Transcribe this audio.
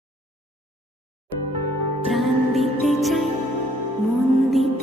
প্রাণ দিতে চাই, মন দিতে।